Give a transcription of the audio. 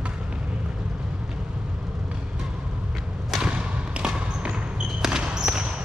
(no speech)